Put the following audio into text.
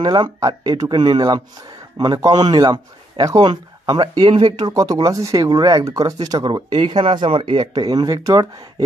নিলাম আর এইটুকু নিয়ে নিলাম, মানে কমন নিলাম। এখন আমরা এন ভেক্টর কতগুলো আছে সেইগুলোর একদিক করার চেষ্টা করব। এইখানে আছে আমার এই একটা এন ভেক্টর,